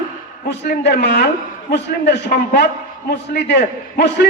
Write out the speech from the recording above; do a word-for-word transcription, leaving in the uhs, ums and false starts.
মুসলিমদের মাল, মুসলিমদের সম্পদ, মুসলিমদের মুসলিম।